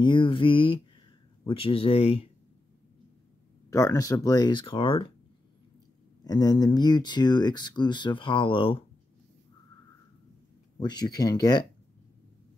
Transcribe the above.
Mew V, which is a Darkness Ablaze card. And then the Mewtwo exclusive holo, which you can get.